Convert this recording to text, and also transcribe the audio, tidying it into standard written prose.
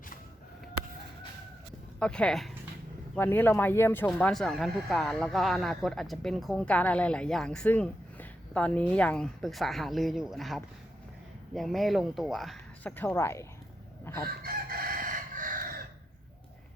โอเค วันนี้เรามาเยี่ยมชมบ้านสวนของท่านผู้การ แล้วก็อนาคตอาจจะเป็นโครงการอะไรหลาย ๆ อย่าง ซึ่ง ตอนนี้ยังปรึกษาหารืออยู่นะครับ ยังไม่ลงตัวสักเท่าไหร่ นะครับ